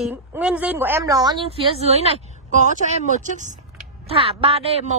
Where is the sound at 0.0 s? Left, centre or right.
Centre.